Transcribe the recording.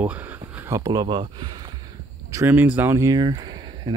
A couple of trimmings down here. And